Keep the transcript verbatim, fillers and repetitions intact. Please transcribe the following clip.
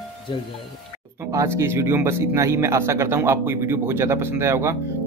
जल जाएगा। दोस्तों आज के इस वीडियो में बस इतना ही। मैं आशा करता हूँ आपको ये वीडियो बहुत ज़्यादा पसंद आया होगा।